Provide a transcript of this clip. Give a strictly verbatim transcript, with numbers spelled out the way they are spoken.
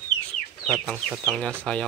Batang-batangnya saya.